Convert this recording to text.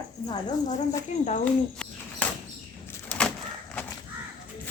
എന്നാലും ഒന്നോ രണ്ടൊക്കെ ഉണ്ടാവും ഇനി.